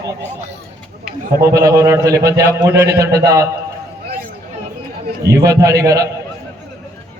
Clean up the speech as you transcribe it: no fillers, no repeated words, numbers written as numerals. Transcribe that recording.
ಸಮಬಲ ಹೋರಾಟದಲ್ಲಿ ಪಂದ್ಯ. ಮೂಡಳ್ಳಿ ತಂಡದ ಯುವ ದಾಳಿಗಾರ.